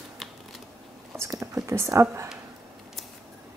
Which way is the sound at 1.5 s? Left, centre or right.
Right.